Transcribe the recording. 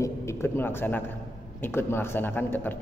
Ikut melaksanakan.